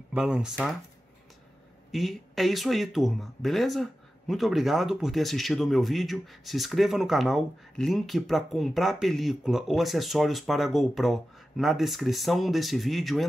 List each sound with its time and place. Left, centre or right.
0.1 s speech: centre
1.9 s speech: centre